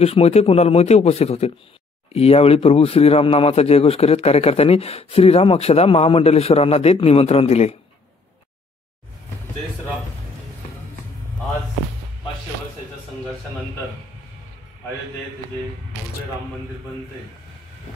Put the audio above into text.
मोहिते, कुणाल मोहिते उपस्थित होते. यावेळी प्रभू श्रीराम नामाचा जयघोष करीत कार्यकर्त्यांनी श्रीराम अक्षदा महामंडलेश्वरांना देत निमंत्रण दिले. जय श्रीराम. आज 500 वर्षाच्या संघर्षानंतर अयोध्या येथे जे भव्य राम मंदिर बनते.